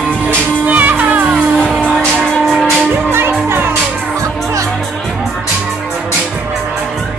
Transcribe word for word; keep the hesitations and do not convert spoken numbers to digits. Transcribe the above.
No! You like those.